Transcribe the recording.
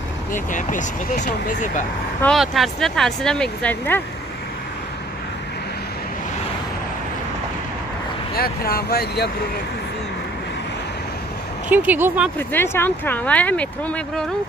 Не, ки пешходашон безеба. Ҳо, тарсида тарсида мегузарем да. Не, трамвай дига бурора. Ким ки гуфт ман президент шавам, трамвай, метро мебурорум.